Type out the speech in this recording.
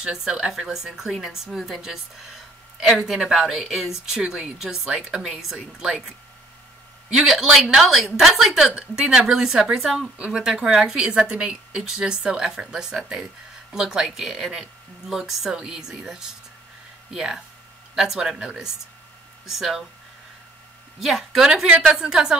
Just so effortless and clean and smooth, and just everything about it is truly just like amazing. Like, you get like, no, like that's like the thing that really separates them with their choreography, is that they make it's just so effortless that they look like it, and it looks so easy. That's, yeah, that's what I've noticed. So yeah, go and put your thoughts in the comments.